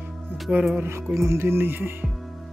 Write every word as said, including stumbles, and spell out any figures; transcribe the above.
ऊपर और कोई मंदिर नहीं है।